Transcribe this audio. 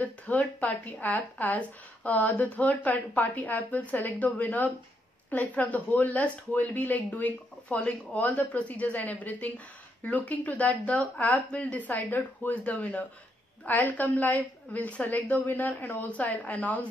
The third party app, as the third party app will select the winner like from the whole list, who will be like doing following all the procedures and everything. Looking to that, the app will decide that who is the winner. I'll come live, will select the winner, and also I'll announce.